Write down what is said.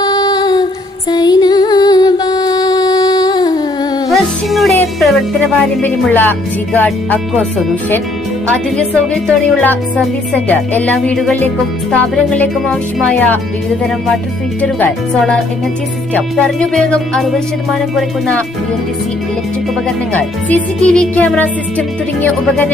സൈനബ. വർഷങ്ങളുടെ പ്രവർത്തന പാരമ്പര്യമുള്ള ജിഗാർഡ് അക്വ സൊല്യൂഷൻ, ആധുനിക സൗകര്യത്തോടെയുള്ള സർവീസ് സെന്റർ, എല്ലാ വീടുകളിലേക്കും സ്ഥാപനങ്ങളിലേക്കും ആവശ്യമായ വിവിധതരം water ഫിൽറ്ററുകൾ, solar energy system, current ഉപയോഗം 60% കുറയ്ക്കുന്ന BLDC electric ഉപകരണങ്ങൾ, CCTV camera system തുടങ്ങിയ ഉപകരണങ്ങൾ.